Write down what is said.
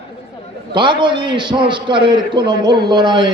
কাগজি সংস্কারের কোনো মূল্য নাই।